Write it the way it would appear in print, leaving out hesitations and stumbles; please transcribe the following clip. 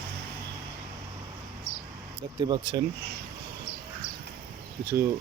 দেখতে পাচ্ছেন কিছু।